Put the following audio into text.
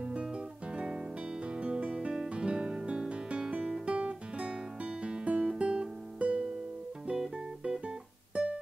(no speech)